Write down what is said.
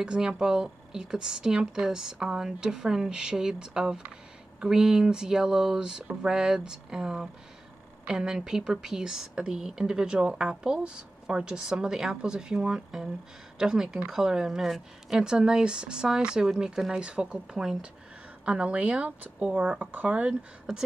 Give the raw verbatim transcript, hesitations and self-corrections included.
Example, you could stamp this on different shades of greens, yellows, reds, uh, and then paper piece the individual apples, or just some of the apples if you want, and definitely can color them in. And it's a nice size, so it would make a nice focal point on a layout or a card. Let's say